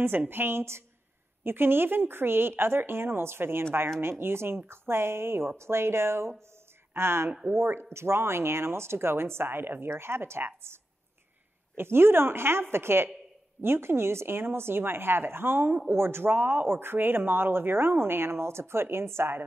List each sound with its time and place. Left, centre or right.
0.3 s speech: right
9.8 s speech: right
16.3 s speech: right